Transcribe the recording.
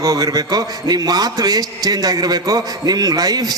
ಹೋಗಿರ್ಬೇಕು, ನಿಮ್ಮ ಮಾತು waste change ಆಗಿರಬೇಕು, ನಿಮ್ಮ ಲೈಫ್.